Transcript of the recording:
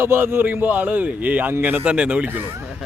എന്ന് പറയുമ്പോൾ ആള് ഏയ് അങ്ങനെ തന്നെ എന്ന് വിളിക്കുള്ളൂ.